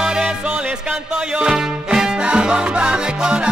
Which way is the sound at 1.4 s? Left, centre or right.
Centre.